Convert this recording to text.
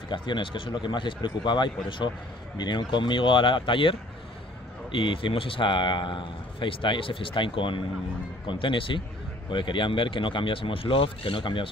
Que eso es lo que más les preocupaba y por eso vinieron conmigo al taller y hicimos ese FaceTime con Tennessee, porque querían ver que no cambiásemos loft, que no cambiásemos.